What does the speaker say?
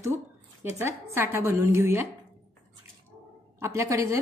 तूप याचा साठा बनवून घेऊया. आपल्याकडे जर